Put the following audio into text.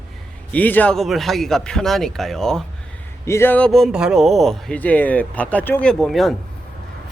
이 작업을 하기가 편하니까요. 이 작업은 바로 이제 바깥쪽에 보면.